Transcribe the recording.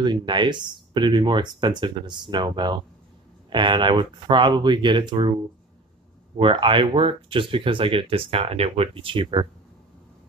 Really nice, but it'd be more expensive than a Snowbell. And I would probably get it through where I work just because I get a discount and it would be cheaper.